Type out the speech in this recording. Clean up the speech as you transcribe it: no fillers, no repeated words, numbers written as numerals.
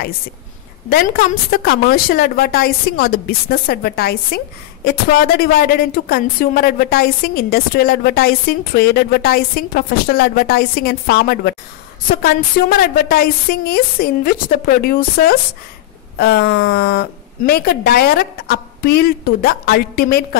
Then comes the commercial advertising or the business advertising. It's further divided into consumer advertising, industrial advertising, trade advertising, professional advertising and farm advertising. So consumer advertising is in which the producers make a direct appeal to the ultimate